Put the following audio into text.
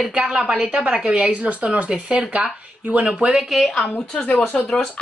Acercar la paleta para que veáis los tonos de cerca. Y bueno, puede que a muchos de vosotros